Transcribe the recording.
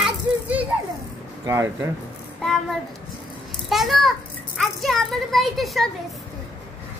কার এটা? আমার। কেন আজকে আমার বাড়িতে সব এসছে।